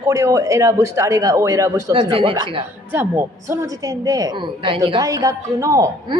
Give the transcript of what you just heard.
これを選ぶ人、あれがを選ぶ人っていうのは全然違う。じゃあもうその時点で、第二学大学の